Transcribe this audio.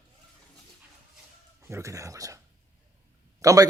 이렇게 되는 거죠. 깜빡이.